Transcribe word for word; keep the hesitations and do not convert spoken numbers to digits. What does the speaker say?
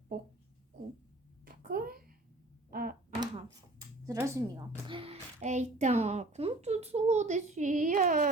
Покупка. А, ага, зрозуміло. Ей, так, ну тут солодощі. Я.